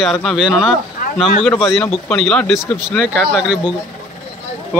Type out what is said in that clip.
யாருக்குன்னா வேணும்னா நம்மக்கிட்ட பார்த்தீங்கன்னா புக் பண்ணிக்கலாம். டிஸ்கிரிப்ஷன்லேயே கேட்லாக்லேயே புக்.